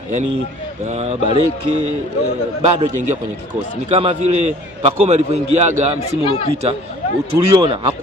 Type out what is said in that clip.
Yaani Baleke bado hajaingia kwenye kikosi. Ni kama vile Pacome alivyoingiaga msimu uliopita, tuliona.